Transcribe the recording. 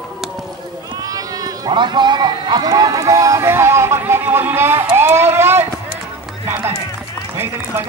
बड़ा शॉट, आसमान देखा वहां पर खिलाड़ी मौजूद है और शानदार है, बेहतरीन।